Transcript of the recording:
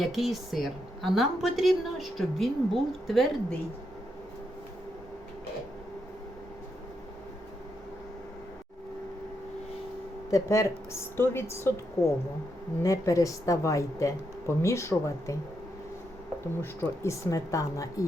М'який сир. А нам потрібно, щоб він був твердий. Тепер 100% не переставайте помішувати, тому що і сметана, і